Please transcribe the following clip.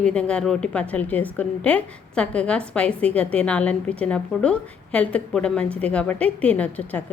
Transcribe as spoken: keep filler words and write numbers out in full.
ఈ విధంగా రోటి పచ్చళ్ళు చేసుకుంటే చక్కగా స్పైసీగా తినాలనిపించినప్పుడు హెల్త్కి కూడా మంచిది కాబట్టి తినొచ్చు చక్కగా.